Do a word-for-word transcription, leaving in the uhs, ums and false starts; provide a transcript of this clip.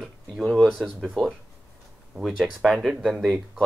Universes before, which expanded, then they